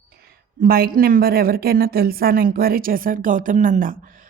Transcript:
Bike number ఎవరికైనా తెలుసా అని ఎంక్వైరీ చేశాడు గౌతమ్ నందా.